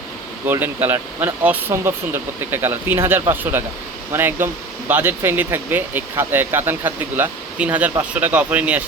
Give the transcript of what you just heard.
Golden colour, মানে অসম্ভব সুন্দর প্রত্যেকটা কালার। 3500 টাকা, মানে একদম বাজেট ফ্রেন্ডলি থাকবে এই কাতান খাদ্যগুলা। 3500 টাকা অফারে নিয়ে।